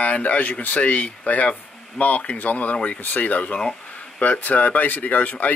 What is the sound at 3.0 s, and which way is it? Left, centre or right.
Speech, left.